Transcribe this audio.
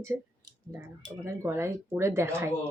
দাঁড়াও তোমাদের গলায় পরে দেখাই।